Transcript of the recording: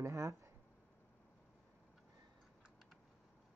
And a half.